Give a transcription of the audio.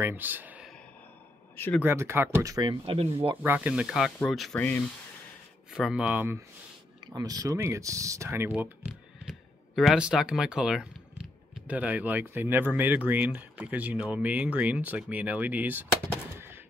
Frames. Should have grabbed the cockroach frame. I've been rocking the cockroach frame from, I'm assuming it's Tiny Whoop. They're out of stock in my color that I like. They never made a green because you know me and green. It's like me and LEDs.